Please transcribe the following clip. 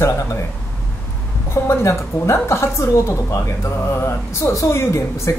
たらなんかね、ほんまになんかこう、なんか発る音とかあるやん。ダダダダダ、そういう世